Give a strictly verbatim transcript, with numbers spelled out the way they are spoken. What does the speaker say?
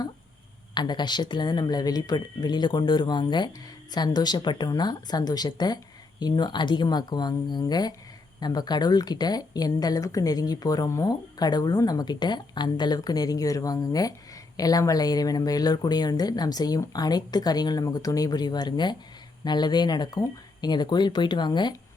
அந்த கஷ்டத்துலேருந்து நம்மளை வெளிப்ப வெளியில் கொண்டு வருவாங்க. சந்தோஷப்பட்டோன்னா சந்தோஷத்தை இன்னும் அதிகமாக்குவாங்கங்க. நம்ம கடவுள்கிட்ட எந்த அளவுக்கு நெருங்கி போகிறோமோ கடவுளும் நம்மக்கிட்ட அந்த அளவுக்கு நெருங்கி வருவாங்கங்க. எல்லாம் வல்ல இறைவன் நம்ம எல்லோர் கூடயும் வந்து நாம் செய்யும் அனைத்து காரியங்களும் நமக்கு துணை புரிவாருங்க. நல்லதே நடக்கும். நீங்கள் இந்த கோயில் போயிட்டு வாங்க.